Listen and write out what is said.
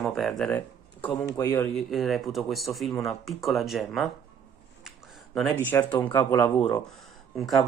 Perdere. Comunque io reputo questo film una piccola gemma. Non è di certo un capolavoro.